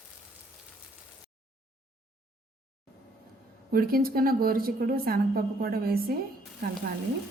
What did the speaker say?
ఉడికించుకున్న గోరుచిక్కుడు శనగపప్పు కూడా వేసి కలపాలి.